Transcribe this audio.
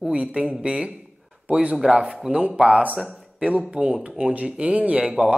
O item B, pois o gráfico não passa pelo ponto onde n é igual a